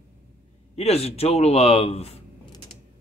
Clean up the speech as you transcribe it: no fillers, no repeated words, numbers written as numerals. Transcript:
He does a total of